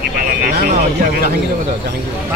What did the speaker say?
না না, জাহাঙ্গীর। জাহাঙ্গীর।